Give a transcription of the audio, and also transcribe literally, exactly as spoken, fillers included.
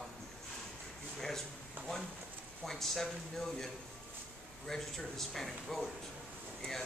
It has one point seven million registered Hispanic voters. And